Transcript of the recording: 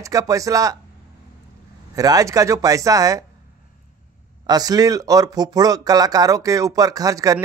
राज का जो पैसा है अश्लील और फुफड़ो कलाकारों के ऊपर खर्च करने।